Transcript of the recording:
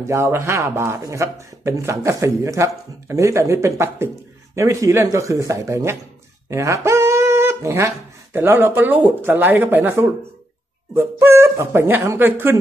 ยาวละ5 บาทนะครับเป็นสังกะสีนะครับอันนี้แต่นี้เป็นพลาสติกในวิธีเล่นก็คือใส่ไปเงี้ย นี่ฮะปึ๊บนี่ฮะแต่แล้วเราก็ลูดสไลด์เข้าไปนะสู้ ปึ๊บออกไปเงี้ยมันก็ขึ้น